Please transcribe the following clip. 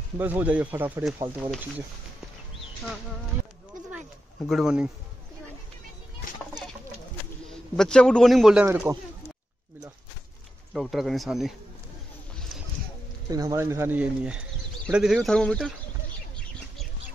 बस हो जाइए फटाफट ये फालतू वाली चीज़ें। Good morning बच्चा, गुड मॉर्निंग बोल रहा है मेरे को। मिला डॉक्टर का निशानी, लेकिन हमारा निशानी ये नहीं है। बेटा दिखाइए थर्मोमीटर।